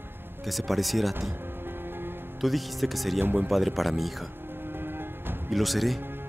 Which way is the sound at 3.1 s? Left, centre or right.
Right.